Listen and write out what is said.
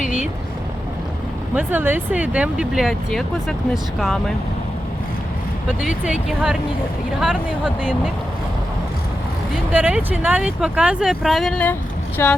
Привіт! Ми з Олесею йдемо в бібліотеку за книжками. Подивіться, який гарний годинник. Він, до речі, навіть показує правильний час.